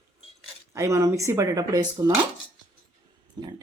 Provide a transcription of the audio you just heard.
అవి మనం మిక్సీ పట్టేటప్పుడు వేసుకుందాం.